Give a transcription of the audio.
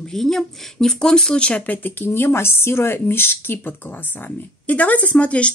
Линиям. Ни в коем случае, опять-таки, не массируя мешки под глазами. И давайте смотреть,